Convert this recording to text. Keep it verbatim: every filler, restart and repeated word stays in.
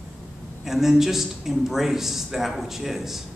And then just embrace that which is.